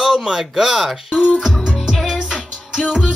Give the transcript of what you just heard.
Oh my gosh. You come and say you was.